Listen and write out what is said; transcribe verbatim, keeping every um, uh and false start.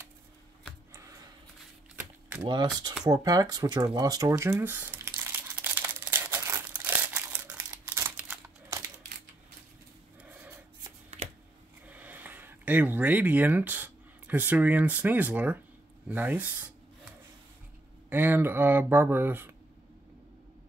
Last four packs, which are Lost Origins. A Radiant Hisuian Sneasler. Nice. And uh, Barbara.